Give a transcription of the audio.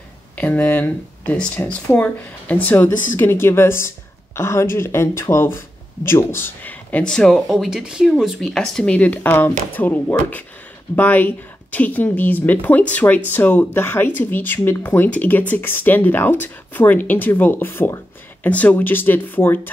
And then this times 4. And so this is going to give us 112 joules. And so all we did here was we estimated the total work by taking these midpoints, right? So the height of each midpoint, it gets extended out for an interval of 4. And so we just did 4